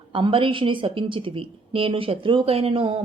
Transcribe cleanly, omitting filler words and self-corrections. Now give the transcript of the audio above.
అంబరీషుని శపించితివి. నేను శత్రువుకైనను.